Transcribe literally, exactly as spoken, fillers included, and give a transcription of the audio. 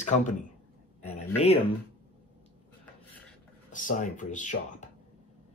Company, and I made him a sign for his shop.